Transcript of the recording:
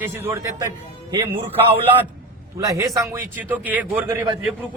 जोडते. तर हे मूर्ख अवलाद, तुला हे सांगू इच्छितो की हे गोरगरिबात लेकरू.